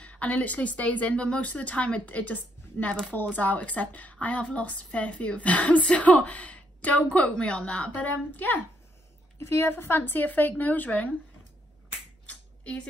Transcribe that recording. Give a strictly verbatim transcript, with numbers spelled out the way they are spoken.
And it literally stays in, but most of the time it, it just never falls out, except I have lost a fair few of them, so don't quote me on that. But um, yeah, if you ever fancy a fake nose ring, easy.